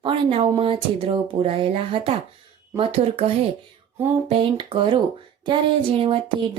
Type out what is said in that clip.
પણ નાવમાં છિદ્રો પુરાયેલા હતા. મથુર કહે, હું પેઇન્ટ કરું ત્યારે ઝીણવટથી.